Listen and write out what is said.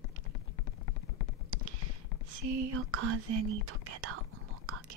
潮風に溶けた面影。